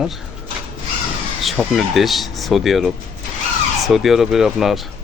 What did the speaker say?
স্বপ্নের দেশ সৌদি আরব। সৌদি আরবের আপনার।